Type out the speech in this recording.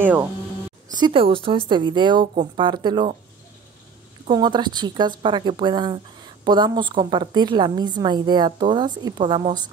Si te gustó este video, compártelo con otras chicas para que podamos compartir la misma idea todas y podamos.